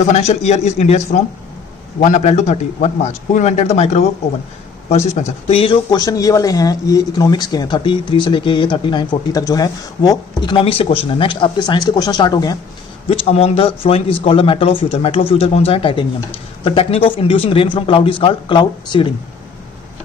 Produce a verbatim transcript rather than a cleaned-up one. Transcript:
The financial year is India's from one April to thirty one March. Who invented the microwave oven? Percy Spencer. तो ये जो question ये वाले हैं ये इकोनॉमिक्स के हैं, थर्टी थ्री से लेके ये thirty nine forty तक जो है वो इकोनॉमिक्स के क्वेश्चन है। नेक्स्ट आपके साइंस के क्वेश्चन स्टार्ट हो गए हैं। Which among the following is called the metal of future? Metal of future कौन सा है? Titanium. The technique of inducing rain from cloud is called cloud seeding.